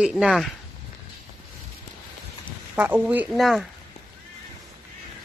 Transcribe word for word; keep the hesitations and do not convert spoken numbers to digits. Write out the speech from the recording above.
Na. Pauwi na.